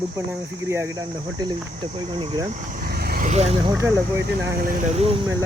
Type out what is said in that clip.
Book பண்ணாங்க சிகிரியா கிட்ட அந்த ஹோட்டலுக்கிட்ட போய் கொண்டிருக்கிறோம். இப்போ அந்த ஹோட்டலில் போயிட்டு நாங்கள் எங்களோட ரூம் எல்லாம்.